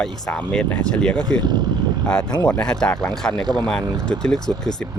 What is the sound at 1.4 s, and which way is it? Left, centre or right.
Speech, right.